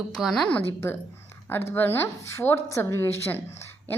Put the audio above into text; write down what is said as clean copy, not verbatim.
கியூப்கான மதிப்பு. அடுத்து பாருங்கள், ஃபோர்த் சப்டிவிஷன்.